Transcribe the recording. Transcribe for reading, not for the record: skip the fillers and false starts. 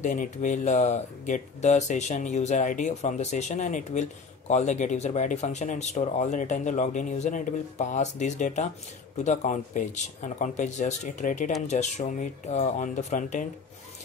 Then it will get the session user ID from the session, and it will call the getUserById function and store all the data in the logged in user, and it will pass this data to the account page, and account page just iterate it and just show me it on the front end.